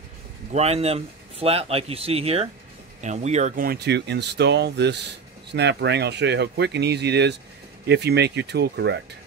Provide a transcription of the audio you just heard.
Grind them flat like you see here, and we are going to install this snap ring. I'll show you how quick and easy it is if you make your tool correct.